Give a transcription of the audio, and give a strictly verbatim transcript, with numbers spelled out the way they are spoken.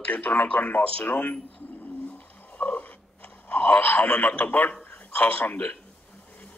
Կենտրոնական մասերում համեմատաբար խախանդ է։